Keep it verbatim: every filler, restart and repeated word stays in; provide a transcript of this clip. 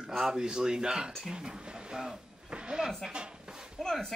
Obviously not. Continue abound. Hold on a second. Hold on a second.